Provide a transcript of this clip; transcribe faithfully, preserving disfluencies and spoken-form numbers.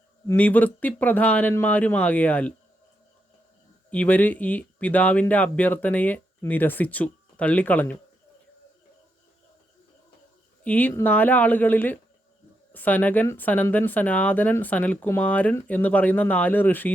നിവൃത്തിപ്രധാനന്മാരുമാകയാൽ ഇവർ ഈ പിതാവിന്റെ അഭ്യർത്ഥനയെ നിരസിച്ചു, തള്ളിക്കളഞ്ഞു. ഈ നാലാളുകളിൽ സനകൻ, സനന്ദൻ, സനാതനൻ, സനൽകുമാരൻ എന്ന് പറയുന്ന നാല് ഋഷി.